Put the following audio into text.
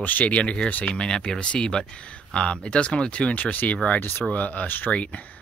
Little shady under here, so you may not be able to see, but it does come with a 2-inch receiver. I just threw a straight